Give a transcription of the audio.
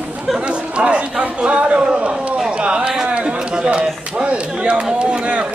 話担当ですから。はいはい、こんにちは。いや、もうね。